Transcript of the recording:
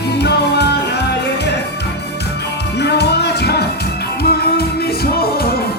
너와 나의 영화 닮은 미소.